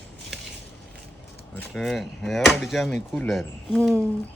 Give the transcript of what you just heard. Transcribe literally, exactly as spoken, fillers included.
പക്ഷേ എയർ അടിച്ചാൽ നിൽക്കില്ലായിരുന്നു. ഉം.